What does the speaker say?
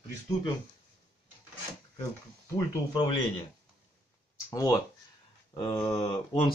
Приступим к пульту управления. Вот. Он